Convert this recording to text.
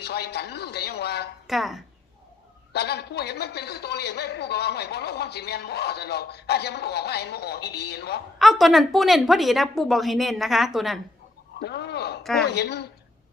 ซอยกันก็ยังว่า ค่ะ แต่นั้นผู้เห็นมันเป็นคือตัวเลขเลยผู้ก็ว่าห่วยบ่ลงมันสิแม่นบ่ซั่นดอกอาจจะมันออกมาเห็นบ่ออกอีดีเห็นบ่ เอาตัวนั้นปูเน้นพอดีนะปูบอกให้เน้นนะคะ ตัวนั้น เออ ค่ะ ผู้เห็น